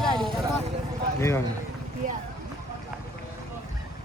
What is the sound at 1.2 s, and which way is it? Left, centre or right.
Speech, centre.